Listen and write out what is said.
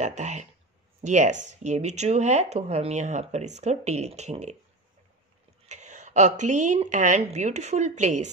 जाता है। यस, ये भी ट्रू है, तो हम यहाँ पर इसको टी लिखेंगे। A clean and beautiful place.